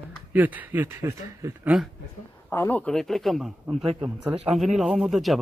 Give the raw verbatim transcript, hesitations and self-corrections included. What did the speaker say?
Uite, uite, uite, uite. A? A, nu, că noi plecăm, mă, îmi plecăm, înțelegi? Am venit la omul degeaba.